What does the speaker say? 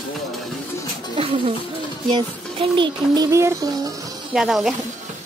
Yes, ठंडी ठंडी beer तू ज़्यादा हो गया।